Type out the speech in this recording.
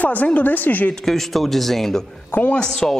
Fazendo desse jeito que eu estou dizendo, com a solda.